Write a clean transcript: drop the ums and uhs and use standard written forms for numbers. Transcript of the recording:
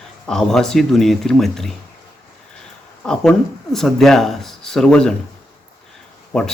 आभासी दुनियेतील मैत्री. आपण सध्या सर्वजण.